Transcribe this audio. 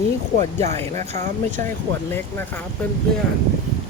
นี้ขวดใหญ่นะครับ ไม่ใช่ขวดเล็กนะครับเพื่อนๆ